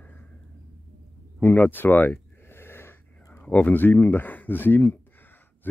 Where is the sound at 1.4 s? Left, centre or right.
Left.